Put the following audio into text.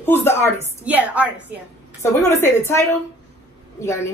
Who's the artist? Yeah, the artist, yeah. So we're gonna say the title. You gotta name.